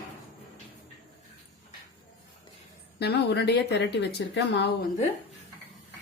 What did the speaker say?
நம்ம உருண்டையாக திரட்டி வச்சிருக்க மாவு வந்து.